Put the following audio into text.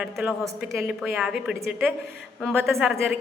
അടുത്തുള്ള ഹോസ്പിറ്റലിൽ പോയി ആവി പിടിച്ചിട്ട് മുമ്പത്തെ സർജറിക്ക്.